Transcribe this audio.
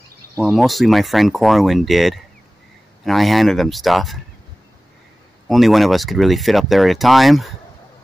Well, mostly my friend Corwin did, and I handed them stuff. Only one of us could really fit up there at a time.